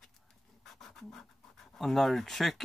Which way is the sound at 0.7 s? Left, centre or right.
Centre.